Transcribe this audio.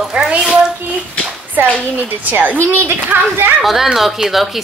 Over me, Loki. So you need to chill. You need to calm down. Hold on, Loki. Loki.